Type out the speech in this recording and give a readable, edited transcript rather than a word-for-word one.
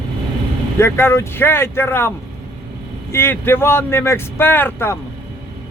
Як кажуть, хейтерам і диванним експертам.